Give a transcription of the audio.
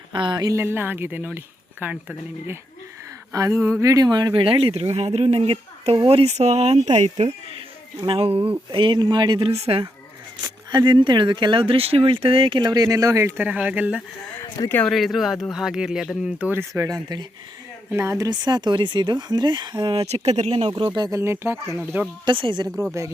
ಇಲ್ಲೆಲ್ಲ ಆಗಿದೆ ನೋಡಿ, ಕಾಣ್ತದೆ ನಿಮಗೆ. ಅದು ವಿಡಿಯೋ ಮಾಡಬೇಡ ಹೇಳಿದರು, ಆದರೂ ನನಗೆ ತೋರಿಸುವ ಅಂತಾಯಿತು. ನಾವು ಏನು ಮಾಡಿದರೂ ಸಹ ಅದೆಂತ ಹೇಳೋದು, ಕೆಲವು ದೃಷ್ಟಿ ಬೀಳ್ತದೆ, ಕೆಲವರು ಏನೆಲ್ಲೋ ಹೇಳ್ತಾರೆ ಹಾಗೆಲ್ಲ. ಅದಕ್ಕೆ ಅವರು ಹೇಳಿದರು ಅದು ಹಾಗೆ ಇರಲಿ, ಅದನ್ನು ತೋರಿಸಬೇಡ ಅಂತೇಳಿ. ನಾನು ಆದರೂ ಸಹ ತೋರಿಸಿದ್ದು. ಅಂದರೆ ಚಿಕ್ಕದ್ರಲ್ಲೇ ನಾವು ಗ್ರೋ ಬ್ಯಾಗಲ್ಲಿ ನೆಟ್ಟರೆ ಆಗ್ತದೆ ನೋಡಿ, ದೊಡ್ಡ ಸೈಜಿನ ಗ್ರೋ ಬ್ಯಾಗ್.